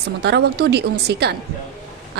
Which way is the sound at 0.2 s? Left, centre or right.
Right.